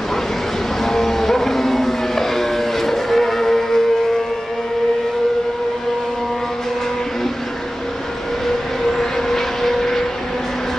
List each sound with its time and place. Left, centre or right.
0.8 s vehicle: centre
8.8 s vehicle: centre